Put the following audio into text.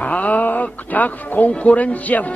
Tak, konkurencja.